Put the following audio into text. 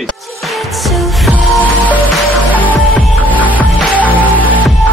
So far.